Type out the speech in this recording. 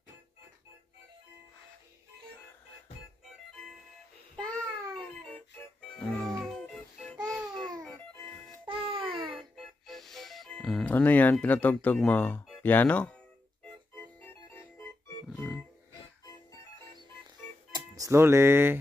Ano yan? Pinatugtog mo? Piano? Slowly.